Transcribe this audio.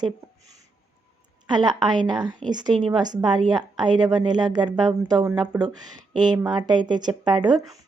అలా ఆయన ఈ శ్రీనివాస్ భార్య 5వ నెల గర్భంతో ఉన్నప్పుడు ఏ మాట అయితే చెప్పాడో.